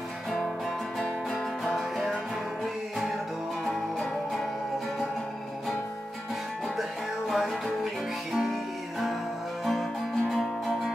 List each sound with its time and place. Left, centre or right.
3.6 s music: centre
6.8 s music: centre
9.7 s music: centre